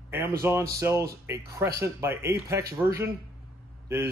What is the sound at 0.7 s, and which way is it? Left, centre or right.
Speech, centre.